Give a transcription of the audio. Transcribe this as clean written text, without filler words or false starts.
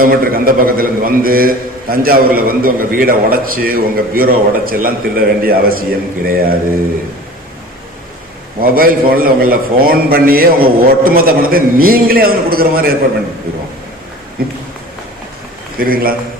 கிலோமீட்டருக்கு அந்த பக்கத்துலேருந்து வந்து தஞ்சாவூரில் வந்து உங்கள் வீடை உடச்சி உங்கள் பீரோ உடச்சி எல்லாம் திருட வேண்டிய அவசியம் கிடையாது. மொபைல் ஃபோனில் உங்களை ஃபோன் பண்ணியே உங்கள் ஒட்டுமொத்த பணத்தை நீங்களே அவனுக்கு கொடுக்குற மாதிரி ஏற்பாடு பண்ணிட்டு போயிடுவோம். தெரியுங்களா?